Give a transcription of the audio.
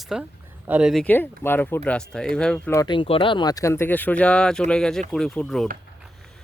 আর এদিকে 12 ফুট রাস্তা, এইভাবে প্লটিং করা। আর মাঝখান থেকে সোজা চলে গেছে 20 ফুট রোড।